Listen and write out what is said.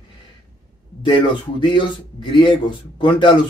De los judíos griegos contra los